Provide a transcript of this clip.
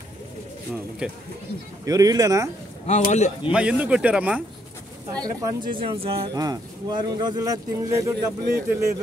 Okay, ఎవరు వీళ్ళేనా? వాళ్ళే. అమ్మా, ఎందుకు కొట్టారమ్మా? అక్కడ పని చేసాం సార్, వారం రోజుల తినలేదు, డబ్బులు ఇవ్వలేదు.